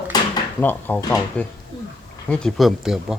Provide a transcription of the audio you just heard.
เนาะ เข้าเก้าติ มันสิเพิ่มเติมบ่